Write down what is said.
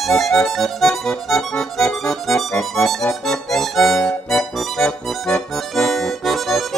(no speech)